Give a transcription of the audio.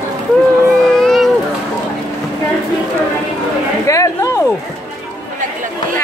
Miguel, no!